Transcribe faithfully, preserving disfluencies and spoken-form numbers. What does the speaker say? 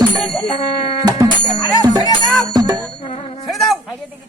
আরে ছেড়ে দাও, ছেড়ে দাও।